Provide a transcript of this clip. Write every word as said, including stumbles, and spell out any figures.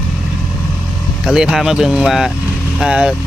ก็เลยพามาเบิ่งว่าอ่า